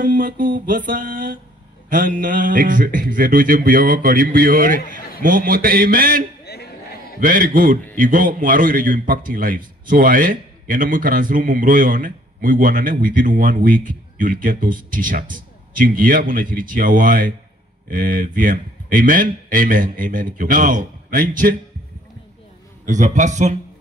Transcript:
Makubwa sana. Exe mbuya gokori mbuyore mote amen. Very good. Igo mwaroire, you impacting lives. So aye genda mwikaranse n'omomura oyone muigwanane, within one week you'll get those T-shirts chingiya buna chiri chia wae VM. Amen. Amen. Amen. Kiongozi. Now nainche as a person.